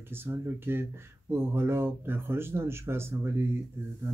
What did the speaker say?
کسانی رو که حالا در خارج دانشگاه هستن ولی.